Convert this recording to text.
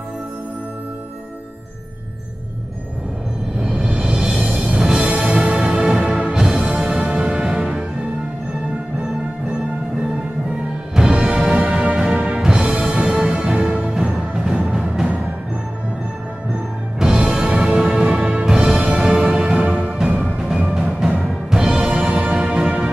(no speech)